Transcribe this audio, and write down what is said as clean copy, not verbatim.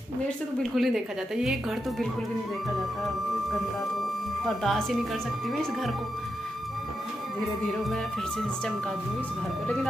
मेरे से तो बिल्कुल नहीं देखा जाता ये घर, तो बिल्कुल भी नहीं देखा जाता गंदा, तो बर्दाश्त ही नहीं कर सकती मैं इस घर को। धीरे धीरे मैं फिर से चमका दूँगी इस घर को, लेकिन।